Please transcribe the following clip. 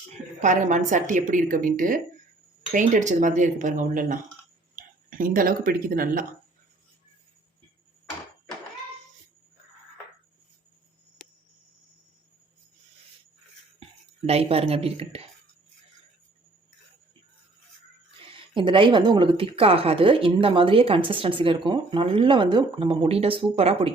பாருங்கள் மண் சட்டி எப்படி இருக்குது அப்படின்ட்டு. பெயிண்ட் அடித்தது மாதிரியே இருக்குது பாருங்கள் உள்ளெல்லாம். இந்த அளவுக்கு பிடிக்குது நல்லா. டை பாருங்கள் எப்படி இருக்குன்ட்டு. இந்த டை வந்து உங்களுக்கு திக்காகாது, இந்த மாதிரியே கன்சிஸ்டன்சியில் இருக்கும். நல்லா வந்து நம்ம முடியில சூப்பராக பிடிக்கும்.